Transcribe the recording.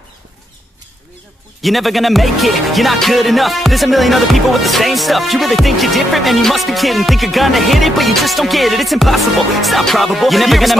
You're never gonna make it, you're not good enough. There's a million other people with the same stuff. You really think you're different, man, you must be kidding. Think you're gonna hit it, but you just don't get it. It's impossible, it's not probable. You're never gonna